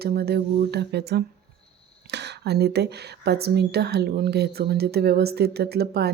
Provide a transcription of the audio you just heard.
त्याच्यामध्ये गूळ टाकायचा आणि ते 5 मिनटं हलवून घ्यायचं, म्हणजे ते व्यवस्थित त्यातलं पाणी.